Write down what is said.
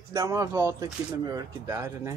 Dá uma volta aqui no meu orquidário, né?